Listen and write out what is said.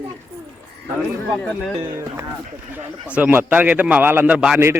So మొత్తానికి అయితే మా వాళ్ళందరూ బాగా నీట్.